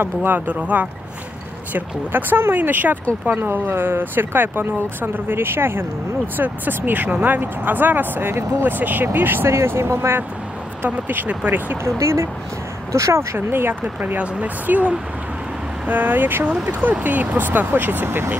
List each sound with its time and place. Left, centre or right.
0.0 s speech: right
9.5 s speech: right
11.8 s speech: right
13.5 s speech: right
14.1 s speech: right